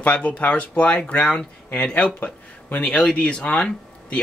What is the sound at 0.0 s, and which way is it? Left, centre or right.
Speech, left.